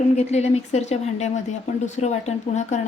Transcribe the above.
घेतलेल्या मिक्सरच्या भांड्यामध्ये आपण दुसरं वाटण पुन्हा करणार.